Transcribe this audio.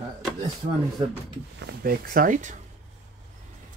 This one is the back side.